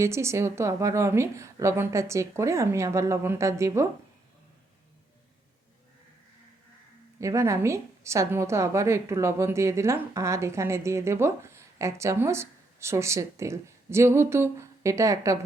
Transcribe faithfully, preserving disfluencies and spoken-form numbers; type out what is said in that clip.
দিয়েছি, সেহেতু আবারও আমি লবণটা চেক করে আমি আবার লবণটা দেব। এবার আমি স্বাদ মতো আবারও একটু লবণ দিয়ে দিলাম। আর এখানে দিয়ে দেব এক চামচ সর্ষের তেল। যেহেতু এটা একটা।